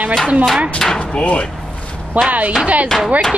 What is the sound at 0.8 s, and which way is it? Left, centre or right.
Speech, centre.